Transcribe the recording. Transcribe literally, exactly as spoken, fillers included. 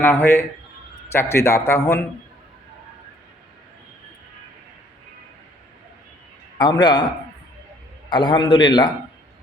না হয়ে চাকরিদাতা হন। আমরা আলহামদুলিল্লাহ।